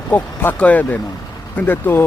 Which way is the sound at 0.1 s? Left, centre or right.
Left.